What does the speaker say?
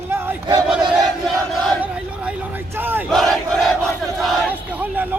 লড়াই লড়াই লড়াই চাই, লড়াই করে বাঁচতে চাই, বাঁচতে হলে।